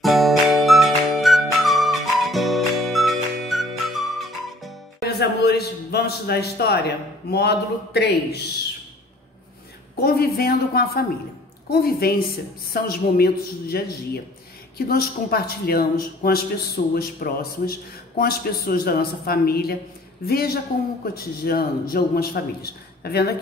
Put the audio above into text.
Meus amores, vamos estudar história? Módulo 3. Convivendo com a família. Convivência são os momentos do dia a dia que nós compartilhamos com as pessoas próximas, com as pessoas da nossa família. Veja como o cotidiano de algumas famílias. Tá vendo aqui?